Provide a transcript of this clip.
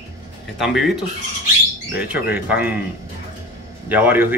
Están vivitos. De hecho que están ya varios días.